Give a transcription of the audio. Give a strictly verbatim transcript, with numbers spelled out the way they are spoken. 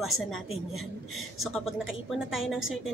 Iwasan natin yan. So kapag nakaipon na tayo ng certain